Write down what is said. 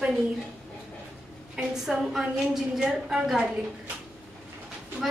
Paneer and some onion, ginger or garlic.